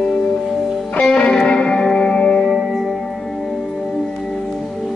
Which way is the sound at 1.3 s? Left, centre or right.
Left.